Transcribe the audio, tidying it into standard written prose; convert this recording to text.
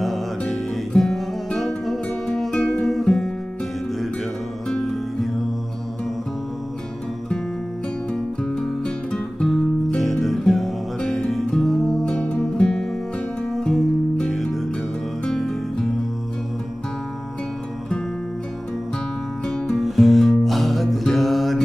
Меня, не для меня, не для меня, не для меня, а для